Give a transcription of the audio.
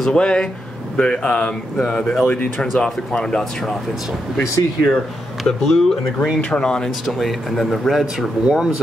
Away, the LED turns off, the quantum dots turn off instantly. You see here, the blue and the green turn on instantly, and then the red sort of warms